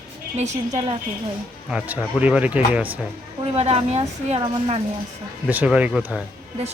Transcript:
Machine চালাতে ভাই। আচ্ছা, পরিবারে কে কে আছে? পরিবারে আমি আছি আর আমার নানি আছে। দেশের বাড়ি কোথায়? দেশের।